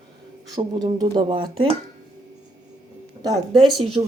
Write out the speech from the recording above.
Що будемо додавати? Так, 10.